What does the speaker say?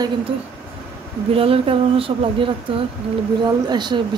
কিন্তু বিড়ালের কারণে সব লাগিয়ে রাখতে হয়, নাহলে বিড়াল এসে।